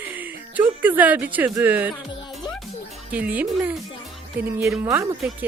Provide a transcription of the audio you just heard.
Çok güzel bir çadır. Sen de gelecek misin? Geleyim mi? Benim yerim var mı peki?